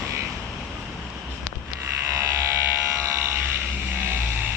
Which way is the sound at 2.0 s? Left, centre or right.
Right.